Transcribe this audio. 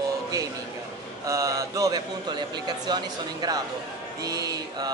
Gaming, dove appunto le applicazioni sono in grado di